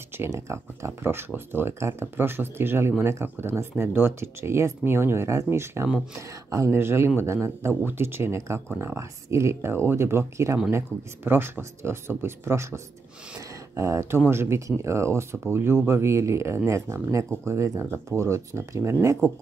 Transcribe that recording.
Nekako ta prošlost. Ovo je karta prošlosti i želimo nekako da nas ne dotiče. Jest, mi o njoj razmišljamo, ali ne želimo da utiče nekako na vas. Ili ovdje blokiramo nekog iz prošlosti, osobu iz prošlosti. To može biti osoba u ljubavi ili, ne znam, neko ko je vezan za porodicu, na primjer, neko.